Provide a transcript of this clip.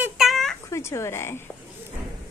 खुश हो रहा है।